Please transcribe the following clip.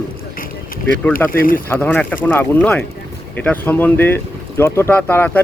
পেট্রোলটা তো এমনি সাধারণ একটা কোনো আগুন নয়, এটা সম্বন্ধে যতটা তাড়াতাড়ি।